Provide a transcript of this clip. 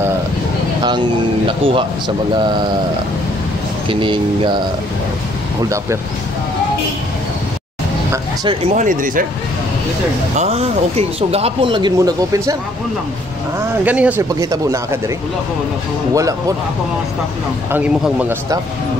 Ang nakuha sa mga kining hold upper. Ah, sir, imuha ni diri, sir? Yes, sir. Ah, okay. So gahapon lang yun mo nag-open, sir? Hapon lang. Ah, ganiha, sir, paghitabo naa ka diri? Wala ko, wala ko. Wala po. Ako mga staff lang. Ang imuhang mga staff.